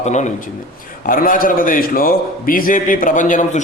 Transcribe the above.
నిలిచింది. అరుణాచల్ ప్రదేశ్లో బీజేపీ ప్రభంజనం.